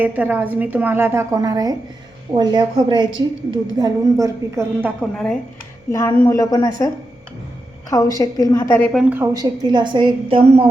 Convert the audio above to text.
तर आज मी तुम्हाला दाखवणार आहे ओल्या खोबऱ्याची दूध घालून बर्फी करून दाखवणार आहे. लहान मुलं पण असं खाऊ शकतील, म्हातारे पण खाऊ शकतील, असं एकदम मऊ.